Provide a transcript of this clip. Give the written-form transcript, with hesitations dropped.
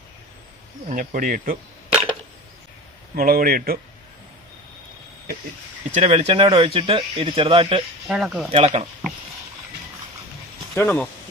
മഞ്ഞപ്പൊടി ഇട്ടു, മുളക് പൊടി ഇട്ടു, ഇച്ചിരി വെളിച്ചെണ്ണയോടെ ഒഴിച്ചിട്ട് ഇത് ചെറുതായിട്ട് ഇളക്കുക. ഇളക്കണം. ഇടണമോ?